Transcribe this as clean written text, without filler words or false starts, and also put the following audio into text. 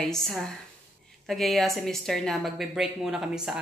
Guys, ha. Nagaya si Mr. na magbe-break muna kami sa